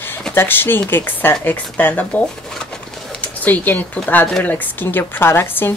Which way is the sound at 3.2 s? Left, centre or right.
Left.